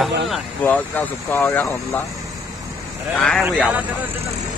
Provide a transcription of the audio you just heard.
बहुत का सुक्का हो गया हमला। कहाँ है वो यहाँ?